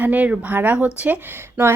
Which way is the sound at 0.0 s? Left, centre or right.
Centre.